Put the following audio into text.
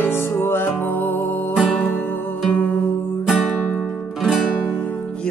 Su amor.